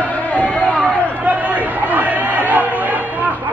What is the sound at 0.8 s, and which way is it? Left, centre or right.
Chatter, right.